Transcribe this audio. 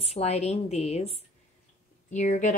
Sliding these, you're going